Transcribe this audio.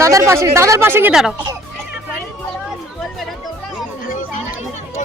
দাদার পাশে গিয়ে দাঁড়াও।